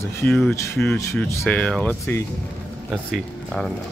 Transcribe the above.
It's a huge, huge, huge sale. Let's see. Let's see. I don't know.